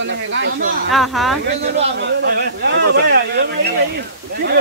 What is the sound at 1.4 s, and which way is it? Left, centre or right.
Speech, right.